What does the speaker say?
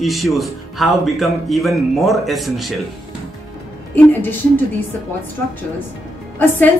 Issues have become even more essential. In addition to these support structures, a self